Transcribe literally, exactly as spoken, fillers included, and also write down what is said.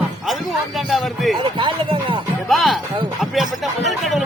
அதுக்கும் ஓம் தாண்டா வருது. அது காலைல தாங்க. ஏப்பா, அப்படியேப்பட்ட முதல் கடவுள்.